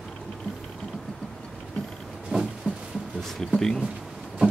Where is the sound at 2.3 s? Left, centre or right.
Centre.